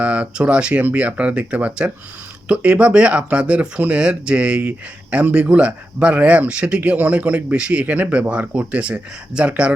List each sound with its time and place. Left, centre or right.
0.0 s speech: right